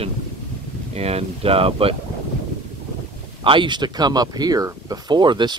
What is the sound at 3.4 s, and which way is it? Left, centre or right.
Speech, right.